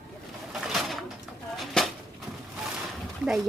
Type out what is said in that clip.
ได้